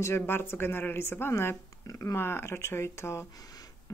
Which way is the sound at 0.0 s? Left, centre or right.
Left.